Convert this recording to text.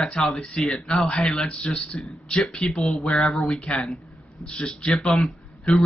That's how they see it. Oh, hey, let's just gyp people wherever we can. Let's just gyp them. Who